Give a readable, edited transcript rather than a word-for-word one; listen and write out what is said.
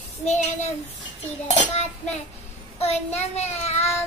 मेरा नाम सीरत फातिमा है और ना मैं।